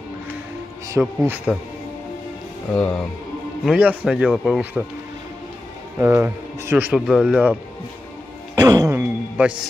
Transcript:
Все пусто. Ну, ясное дело, потому что все, что для